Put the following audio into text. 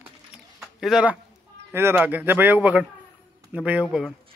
इधर आ, इधर आ गया। जब भैया को पकड़, जब भैया को पकड़।